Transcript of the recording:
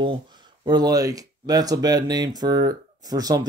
were like, that's a bad name for something.